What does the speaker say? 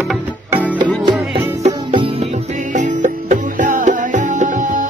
तुझे ज़मीं पे बुलाया।